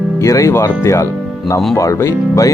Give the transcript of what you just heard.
இறை வார்த்தையால் நம் வாழ்வை.